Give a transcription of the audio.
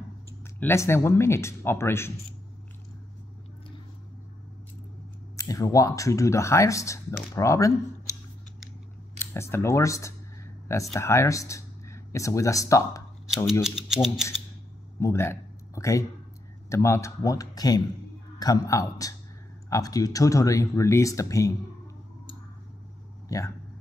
Less than 1 minute operation. If you want to do the highest, no problem. That's the lowest, that's the highest. It's with a stop, so you won't move that, okay? The mount won't come out after you totally release the pin. Yeah.